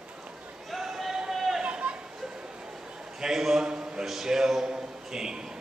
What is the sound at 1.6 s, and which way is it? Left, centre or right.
Chatter, right.